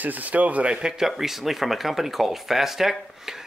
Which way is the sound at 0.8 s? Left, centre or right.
Centre.